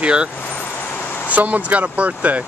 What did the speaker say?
Here. Someone's got a birthday.